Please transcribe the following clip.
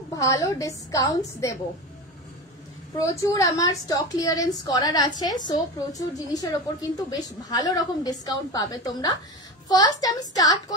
ভালো ডিসকাউন্টস দেব। প্রচুর আমার স্টক ক্লিয়ারেন্স করার আছে, সো প্রচুর জিনিসের ওপর কিন্তু বেশ ভালো রকম ডিসকাউন্ট পাবে তোমরা। ফার্স্ট আমি স্টার্ট।